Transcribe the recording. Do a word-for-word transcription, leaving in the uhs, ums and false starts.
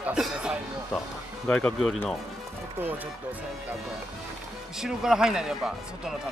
さあ、外角寄りの。外をちょっとセンターと後ろから入んないで、やっぱ外の球。